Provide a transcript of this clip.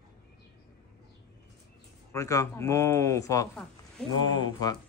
Rồi con, mô Phật, mô Phật.